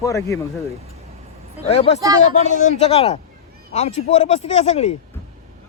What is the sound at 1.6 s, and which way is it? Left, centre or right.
A man's voice, centre.